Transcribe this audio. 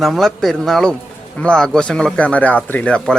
നമ്മളെ പെരുന്നാളും നമ്മളെ ആഘോഷങ്ങളൊക്കെ പറഞ്ഞാൽ രാത്രിയിൽ. അപ്പോൾ.